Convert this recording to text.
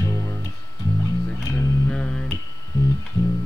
4, 6, 7, 9.